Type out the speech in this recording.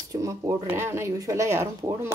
சும்மா போடுறேன். ஆனால் யூஸ்வலாக யாரும் போட